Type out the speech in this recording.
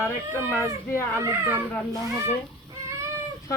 আর একটা মাছ দিয়ে আলুর দম রান্না হবে।